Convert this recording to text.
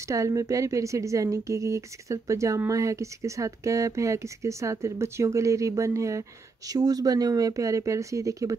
Style में प्यारी प्यारी सी डिज़ाइनिंग की गई है। किसी के साथ पजामा है, किसी के साथ कैप है, किसी के साथ बच्चियों के लिए रिबन है, शूज़ बने हुए हैं प्यारे प्यारे से। देखिए।